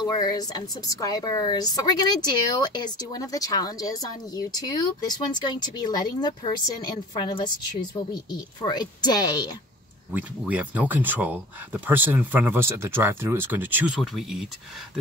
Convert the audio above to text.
Followers and subscribers. What we're gonna do is do one of the challenges on YouTube. This one's going to be letting the person in front of us choose what we eat for a day. We have no control. The person in front of us at the drive-thru is going to choose what we eat.